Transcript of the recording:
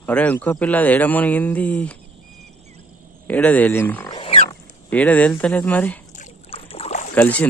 అరే ఇంకో పిల్ల అది ఏడ మునిగింది, ఏడ తేలింది, ఏడ తేలుతలేదు మరి కలిసింది.